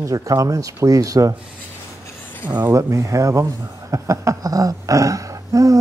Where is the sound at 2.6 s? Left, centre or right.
Right.